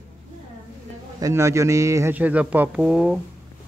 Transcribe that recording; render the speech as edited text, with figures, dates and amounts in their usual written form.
Nagyon éhes ez a papó.